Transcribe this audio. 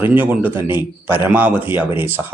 അറിഞ്ഞുകൊണ്ട് തന്നെ പരമാവധി അവരെ.